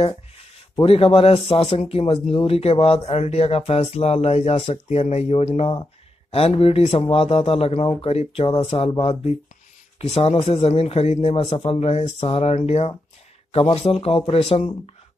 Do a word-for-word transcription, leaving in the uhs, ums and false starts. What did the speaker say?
पूरी खबर है, शासन की मंजूरी के बाद एलडीए का फैसला, लाई जा सकती है नई योजना। एनबीटी संवाददाता लखनऊ, करीब चौदह साल बाद भी किसानों से जमीन खरीदने में सफल रहे सहारा India commercial corporation.